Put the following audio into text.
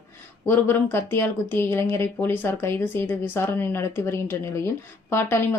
ஒருபுறம் கத்தியால் குத்திய இளைஞரை போலீசார் கைது செய்து விசாரணை நடத்தி வருகின்ற நிலையில் பாட்டாளி.